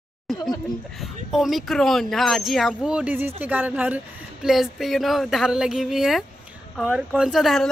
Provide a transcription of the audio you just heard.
Omicron, हाँ जी हाँ, वो डिजीज़ के कारण हर प्लेस पे धारा लगी हुई है। और कौन सा धारा?